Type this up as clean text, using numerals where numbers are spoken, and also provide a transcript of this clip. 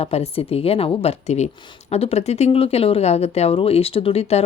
ಪರಿಸ್ಥಿತಿಗೆ ನಾವು ಬರ್ತೀವಿ. ಅದು ಪ್ರತಿ ತಿಂಗಳು ಕೆಲವ್ರಿಗಾಗುತ್ತೆ. ಅವರು ಎಷ್ಟು ದುಡಿತಾರೋ.